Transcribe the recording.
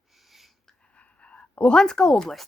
Луганська область.